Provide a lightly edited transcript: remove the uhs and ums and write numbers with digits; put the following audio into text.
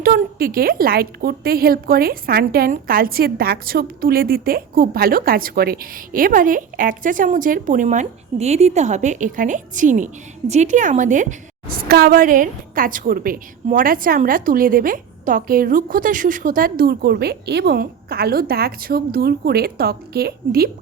টোনটিকে light করতে help করে, suntan, কালচে দাগ ছোপ তুলে দিতে খুব ভালো কাজ করে। এবারে 1 চা চামচের পরিমাণ দিয়ে দিতে হবে এখানে চিনি, যেটি আমাদের স্ক্রাবারের কাজ করবে, মরা চামড়া তুলে দেবে, ত্বকের রুক্ষতা শুষ্কতা দূর করবে এবং কালো দাগ ছোপ দূর করে ত্বককে ডিপ।